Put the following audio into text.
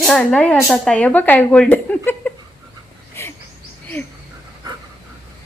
लय आता हे बघ काय गोल्डन.